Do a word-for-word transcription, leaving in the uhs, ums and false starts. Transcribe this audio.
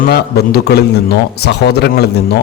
ബന്ധുക്കളിൽ നിന്നോ സഹോദരങ്ങളിൽ നിന്നോ.